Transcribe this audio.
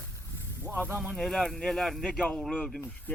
Bu adamı neler neler ne gavurlu öldürmüş.